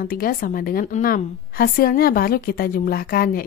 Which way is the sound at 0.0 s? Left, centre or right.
Left.